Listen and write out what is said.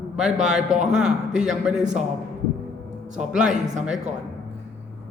Bye bye ป.5 ที่ยังไม่ได้สอบ สอบไล่สมัยก่อน